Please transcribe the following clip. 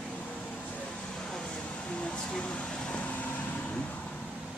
And that student.